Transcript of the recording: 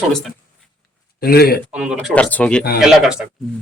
ಉಳಿಸ್ತಾನೆ. ತಿಂಗಳಿಗೆ. 1.5 ಲಕ್ಷ. ಖರ್ಚು ಹೋಗಿ. ಎಲ್ಲ ಖರ್ಚು.